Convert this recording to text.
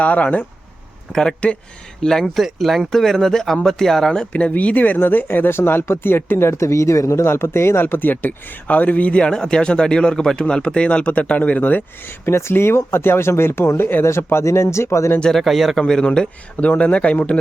56ആണ്. Correct length വരുന്നത് 56ആണ്. പിന്നെ വീതി വരുന്നത് ഏകദേശം 48-ന്റെ അടുത്ത് വീതി വരുന്നുണ്ട്. 47 48 ആ ഒരു വീതിയാണ്. അത്യാവശ്യം തടിയുള്ളവർക്ക് പറ്റും. 47 48ആണ് വരുന്നത്. പിന്നെ സ്ലീവും അത്യാവശ്യം വലിപ്പമുണ്ട്. ഏകദേശം 15 15.5 കൈയിറക്കം വരുന്നുണ്ട്. അതുകൊണ്ട് തന്നെ കൈമുട്ടിന്റെ